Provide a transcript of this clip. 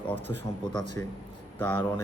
অর্থ সম্পদ আছে, তার অনেক।